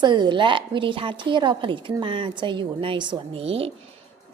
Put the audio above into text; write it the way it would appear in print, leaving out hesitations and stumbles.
สื่อและวิดีทัศน์ที่เราผลิตขึ้นมาจะอยู่ในส่วนนี้